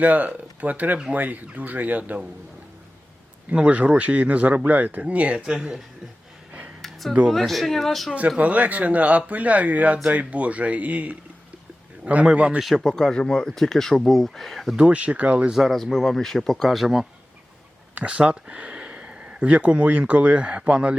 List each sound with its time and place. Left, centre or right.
0.0 s speech: right
3.5 s speech: right
7.3 s speech: centre
8.4 s speech: right
12.5 s speech: centre
14.8 s speech: centre
15.5 s speech: centre
17.9 s speech: centre